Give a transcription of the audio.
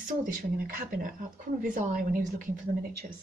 He saw this ring in a cabinet out the corner of his eye when he was looking for the miniatures.